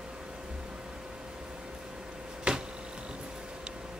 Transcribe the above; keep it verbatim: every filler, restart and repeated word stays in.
(no speech)